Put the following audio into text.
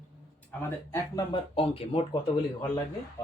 আমাদের 1 নম্বর অঙ্কে মোট কতগুলি ঘর লাগবে?